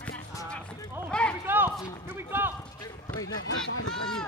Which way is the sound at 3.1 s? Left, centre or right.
Left.